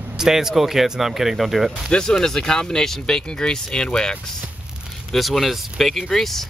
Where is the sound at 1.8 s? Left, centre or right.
Centre.